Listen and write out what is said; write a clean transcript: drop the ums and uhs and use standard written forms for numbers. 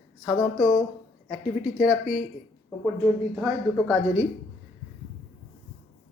সাধারণত activity therapy ওপর জোর দিতে হয় দুটো কাজেরই।